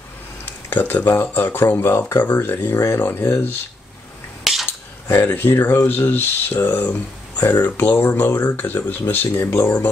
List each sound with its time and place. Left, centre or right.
0.7 s speech: left
4.5 s a sound: centre
5.0 s speech: left